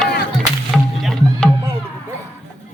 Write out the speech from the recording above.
அம்மா வீட்டுக்கு.